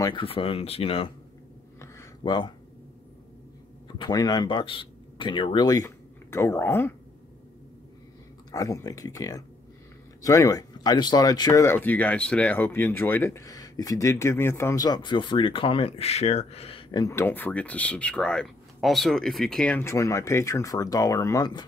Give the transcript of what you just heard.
Microphones, you know, well, for 29 bucks, can you really go wrong? I don't think you can. So anyway, I just thought I'd share that with you guys today. I hope you enjoyed it. If you did, give me a thumbs up. Feel free to comment, share, and don't forget to subscribe. Also, if you can, join my Patreon for $1 a month.